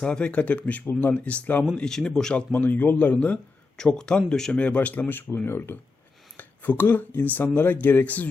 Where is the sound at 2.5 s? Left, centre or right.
Left.